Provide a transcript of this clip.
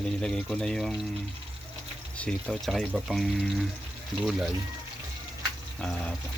Nilagay ko na yung sitaw tsaka iba pang gulay.